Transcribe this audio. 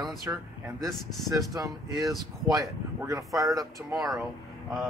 Silencer, and this system is quiet. We're going to fire it up tomorrow.